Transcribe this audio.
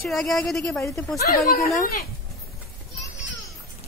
আগে আগে দেখি বাড়িতে পৌঁছতে পারি কিনা।